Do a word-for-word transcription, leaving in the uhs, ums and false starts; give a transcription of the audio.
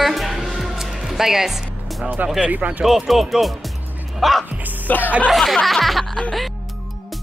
Bye, guys. Okay, go, go, go. Ah!